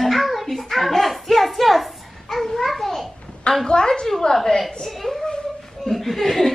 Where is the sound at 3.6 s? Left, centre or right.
Left.